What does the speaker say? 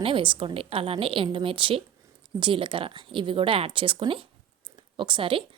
వేసుకోండి. అలానే ఎండుమిర్చి, జీలకర్ర ఇవి కూడా యాడ్ చేసుకుని ఒకసారి.